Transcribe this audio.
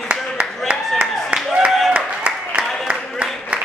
Deserve a drink, so if you see one of them, buy them a drink.